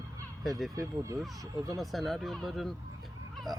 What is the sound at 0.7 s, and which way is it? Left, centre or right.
Speech, right.